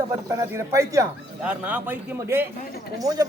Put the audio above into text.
பத்தி பண்ணாதீங்க பைத்தியம். யார் நான் பைத்தியமா? டேய், உன் மூஞ்ச.